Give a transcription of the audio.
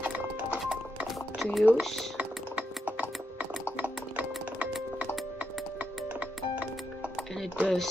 to use. And it does.